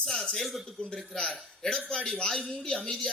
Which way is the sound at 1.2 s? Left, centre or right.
Centre.